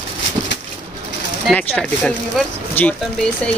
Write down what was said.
Next article जी। Cotton base है।